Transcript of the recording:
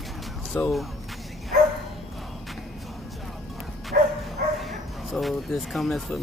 So this comments for.